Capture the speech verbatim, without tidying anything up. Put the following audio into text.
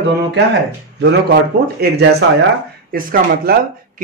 दोनों क्या है, दोनों का आउटपुट एक जैसा आया। इसका मतलब कि।